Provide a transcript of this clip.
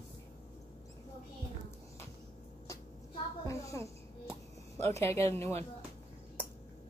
Volcano. Okay, I got a new one.